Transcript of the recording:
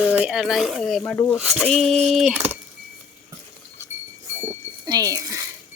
ยอะไรเอ่ยมาดูสิ นี่